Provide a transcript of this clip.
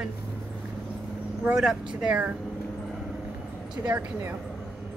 Rowed up to their canoe.